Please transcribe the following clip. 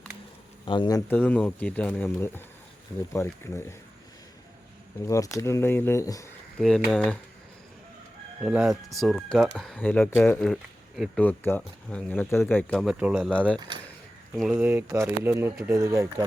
അങ്ങനത്തത് നോക്കിയിട്ടാണ് നമ്മൾ ഇത് പറിക്കണത്. ഇത് പറിച്ചിട്ടുണ്ടെങ്കിൽ പിന്നെ നല്ല സുർക്ക ഇതിലൊക്കെ ഇട്ട് വെക്കുക, അങ്ങനെയൊക്കെ അത് കഴിക്കാൻ പറ്റുള്ളൂ. അല്ലാതെ നമ്മളിത് കറിയിലൊന്നും ഇട്ടിട്ട് ഇത് കഴിക്കാൻ.